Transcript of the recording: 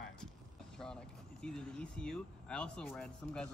Electronic. It's either the ECU. I also read some guys.